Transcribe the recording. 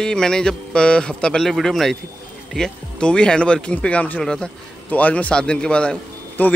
मैंने जब हफ्ता पहले वीडियो बनाई थी, ठीक है, तो भी हैंड वर्किंग पे काम चल रहा था। तो आज मैं 7 दिन के बाद आया हूँ। तो।